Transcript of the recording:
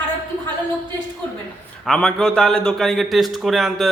খারাপ কি ভালো লোক টেস্ট করবে না। আমাকেও তাহলে দোকানিকে টেস্ট করে আনতে।